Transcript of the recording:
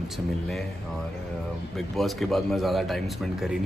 मुझसे मिलने। और बिग बॉस के बाद मैं ज़्यादा टाइम स्पेंड कर ही नहीं।